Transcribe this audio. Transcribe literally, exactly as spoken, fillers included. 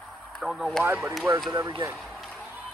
Don't know why, but he wears it every game.